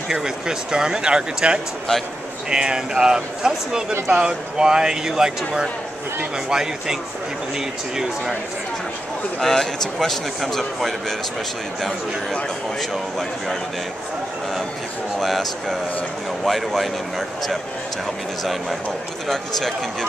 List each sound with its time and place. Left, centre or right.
0.1 s speech: centre
9.4 s a man's voice: centre
15.1 s a man's voice: centre
18.4 s a man's voice: centre